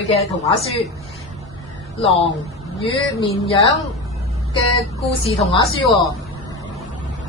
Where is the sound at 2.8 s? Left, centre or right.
Centre.